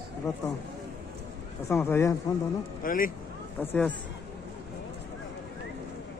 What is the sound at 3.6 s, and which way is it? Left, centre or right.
Speech, centre.